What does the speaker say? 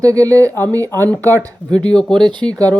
গেলে আমি uncut video করেছি, কারণ।